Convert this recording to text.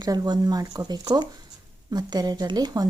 ಒಂದು ಮಾಡ್ಕೋಬೇಕು, ಮತ್ತೆರಡರಲ್ಲಿ ಒಂದು.